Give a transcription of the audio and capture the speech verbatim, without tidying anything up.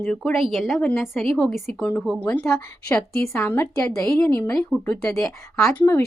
ಕೂಡ ಎಲ್ಲವನ್ನ ಸರಿ ಹೋಗಿಸಿಕೊಂಡು ಹೋಗುವಂತಹ ಶಕ್ತಿ, ಸಾಮರ್ಥ್ಯ, ಧೈರ್ಯ ನಿಮ್ಮಲ್ಲಿ ಹುಟ್ಟುತ್ತದೆ. ಆತ್ಮವಿಶ್ವಾಸ.